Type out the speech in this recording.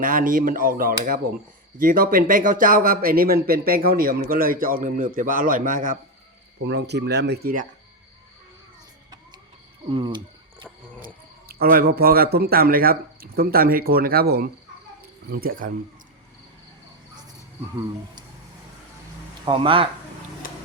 หน้านี้มันออกดอกเลยครับผมจริงๆต้องเป็นแป้งข้าวเจ้าครับไอ้นี้มันเป็นแป้งข้าวเหนียวมันก็เลยจะออกหนึบๆแต่ว่าอร่อยมากครับ ผมลองชิมแล้วเมื่อกี้เนี่ย อร่อยพอๆกับส้มตำเลยครับส้มตำเห็ดโคนนะครับผม เจอกัน อื้อหือ หอมมาก